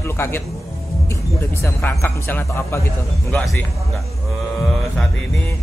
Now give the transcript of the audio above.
Lu kaget, ih udah bisa merangkak misalnya atau apa gitu? Enggak sih, enggak. Saat ini.